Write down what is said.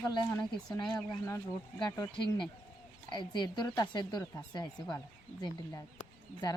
করলে এখন কিছু নাই, এখন রোড ঘাটও ঠিক নেই, যে দূরত আছে দূরত আছে, আইছে ভালো যে যারা।